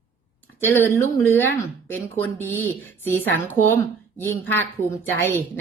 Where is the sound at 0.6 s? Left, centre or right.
Centre.